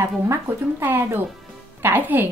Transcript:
Vùng mắt của chúng ta được cải thiện.